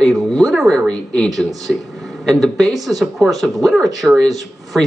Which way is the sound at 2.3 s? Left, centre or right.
Centre.